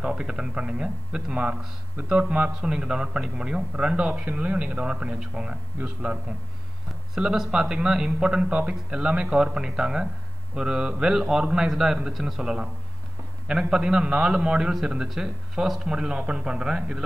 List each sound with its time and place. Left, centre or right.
0.0 s a man's voice: centre
7.2 s a man's voice: centre